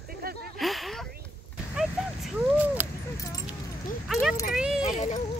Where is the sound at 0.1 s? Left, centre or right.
Right.